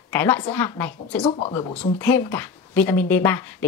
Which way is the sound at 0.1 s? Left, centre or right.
Centre.